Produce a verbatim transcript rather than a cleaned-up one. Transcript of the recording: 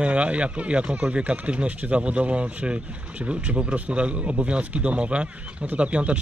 Jak, jakąkolwiek aktywność, czy zawodową, czy, czy, czy po prostu obowiązki domowe, no to ta piąta.